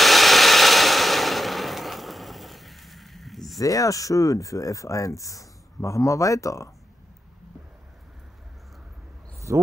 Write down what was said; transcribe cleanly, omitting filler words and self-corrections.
Sehr schön für F1. Machen wir weiter. So.